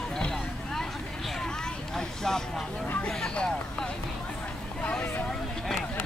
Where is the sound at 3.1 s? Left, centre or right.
Centre.